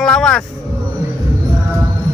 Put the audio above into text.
Lawas.